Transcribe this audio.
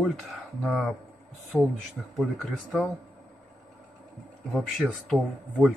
Вольт на солнечных поликристалл. Вообще 100 вольт.